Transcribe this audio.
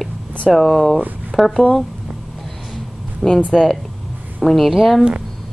So purple means that we need him.